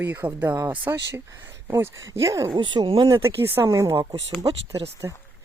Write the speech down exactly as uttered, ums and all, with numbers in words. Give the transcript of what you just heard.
Поїхав до Саші. Ось я ось у мене такий самий мак. Ось, бачите, росте.